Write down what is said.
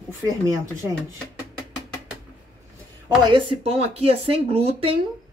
O fermento, gente. Ó, esse pão aqui é sem glúten.